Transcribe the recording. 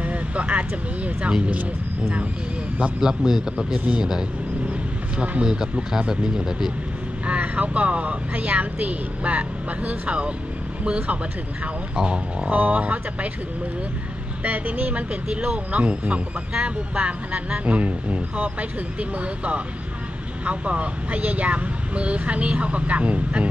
ก็อาจจะมีอยู่เจ้า มีอยู่นะ เจ้า มีอยู่ รับมือกับประเภทนี้อย่างไร รับมือกับลูกค้าแบบนี้อย่างไรพี่ เฮาก็พยายามตี้บ่หื้อเขา มือเขาบ่เถิงเฮา อ๋อ พอเฮาจะไปเถิงมือ แต่ตี้นี่มันเป๋นตี้โล่งเนาะ เขาก็บ่กล้าบุ่มบ่ามขนาดนั้นเนาะ พอไปเถิงตี้มือก็ เฮาก็พยายาม มือข้างนี้เฮาก็กำ ตะ